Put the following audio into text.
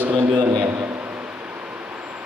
Instrument തന്നെയാണ്.